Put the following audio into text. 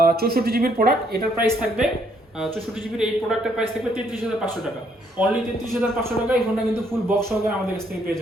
64 জিবির প্রোডাক্ট, এটার প্রাইস থাকবে, 64 জিবির এই প্রোডাক্টের প্রাইস থাকবে 33,500 টাকা। অনলি 33,500 টাকা। এই ফোনটা কিন্তু ফুল বক্স সহকারে আমাদের কাছ থেকে পেয়ে যাবেন।